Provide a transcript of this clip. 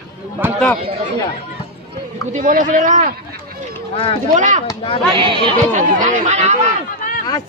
Mantap. Ikuti bola, saudara. Ikuti bola. Cantik sekali, mana Awang?